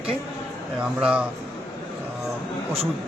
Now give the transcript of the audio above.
আমরা ওষুধ।